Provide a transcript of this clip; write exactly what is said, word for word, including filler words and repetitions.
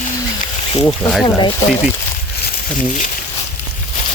โอ้หลายหลายพี่พี่ท่านี้